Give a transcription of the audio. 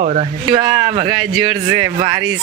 हो रहा है। वाह, भगा जोर से बारिश।